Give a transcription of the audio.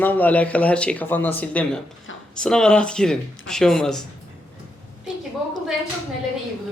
Sınavla alakalı her şeyi kafandan sil demiyorum. Tamam. Sınava rahat girin. Bir şey olmaz. Peki bu okulda en çok neleri iyi buluyorsunuz?